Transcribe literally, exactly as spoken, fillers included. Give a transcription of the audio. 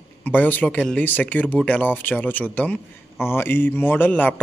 బయోస్లోకి వెళ్ళి secure boot ఎలా of చేయాలో చూద్దాం. ఈ మోడల్ ల్యాప్టాప్.